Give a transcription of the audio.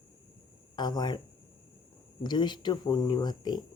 আবার জ্যৈষ্ঠ পূর্ণিমাতে।